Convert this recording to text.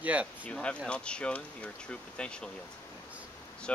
Yet. You have not shown your true potential yet. Yes.